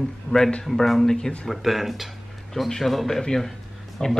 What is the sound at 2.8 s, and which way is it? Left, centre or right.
Speech, centre.